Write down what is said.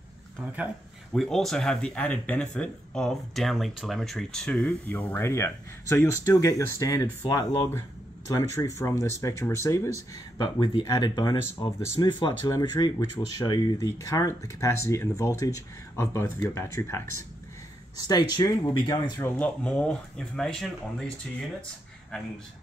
Okay. We also have the added benefit of downlink telemetry to your radio. So you'll still get your standard flight log telemetry from the Spektrum receivers, but with the added bonus of the Smoothflite telemetry, which will show you the current, the capacity, and the voltage of both of your battery packs. Stay tuned, we'll be going through a lot more information on these two units and